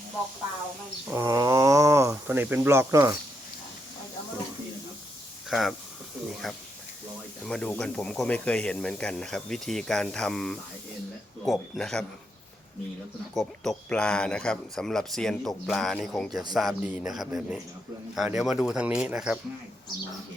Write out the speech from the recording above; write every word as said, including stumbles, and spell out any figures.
บอกเปล่ามัน อ๋อตัวนี้เป็นบล็อกเนาะ เราจะเอามาลง ครับ นี่ครับ มาดูกันผมก็ไม่เคยเห็นเหมือนกันนะครับ วิธีการทำกบนะครับ กบตกปลานะครับสำหรับเซียนตกปลานี่คงจะทราบดีนะครับ แบบนี้อ่าเดี๋ยวมาดูทางนี้นะครับ